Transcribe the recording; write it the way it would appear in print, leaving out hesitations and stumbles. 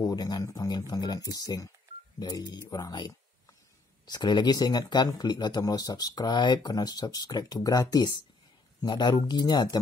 Dengan panggilan-panggilan iseng dari orang lain. Sekali lagi saya ingatkan, kliklah tombol subscribe karena subscribe itu gratis. Nggak ada ruginya.